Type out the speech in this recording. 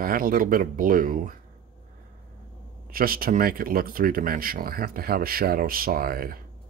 I add a little bit of blue just to make it look three-dimensional. I have to have a shadow side.